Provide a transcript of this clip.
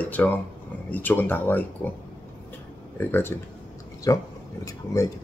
있죠. 이쪽은 나와 있고 여기까지, 그죠? 이렇게 보면 이렇게.